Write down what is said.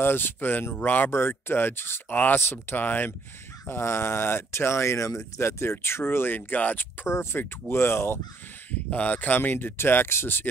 Husband Robert, just awesome time telling them that they're truly in God's perfect will, coming to Texas.